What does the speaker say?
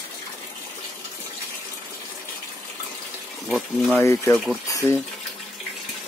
Вот на эти огурцы.